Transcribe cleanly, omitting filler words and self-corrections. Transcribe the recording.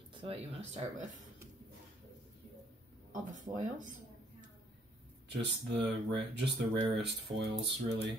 So what you want to start with? All the foils? Just the rarest foils, really.